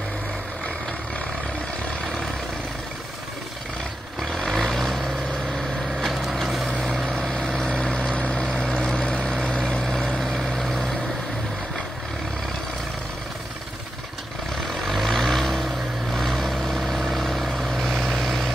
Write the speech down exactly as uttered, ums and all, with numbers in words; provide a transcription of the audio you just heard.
(no speech)